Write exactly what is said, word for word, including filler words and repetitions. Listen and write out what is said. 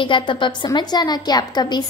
तब आप समझ जाना कि आपका बेसन।